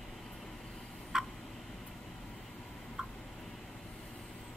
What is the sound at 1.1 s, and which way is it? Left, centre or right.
Tick-tock, centre.